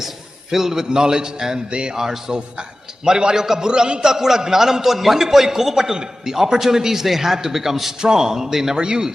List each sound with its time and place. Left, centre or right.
0.5 s a man's voice: centre